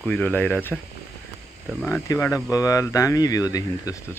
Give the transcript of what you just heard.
कुहिरो लागिरहेछ। त माथिबाट बवाल दामी भ्यू देखिन्छ जस्तो।